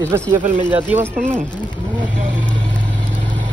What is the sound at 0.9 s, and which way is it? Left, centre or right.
Speech, centre.